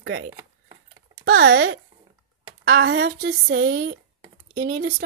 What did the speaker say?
Great. But I have to say, you need to stop.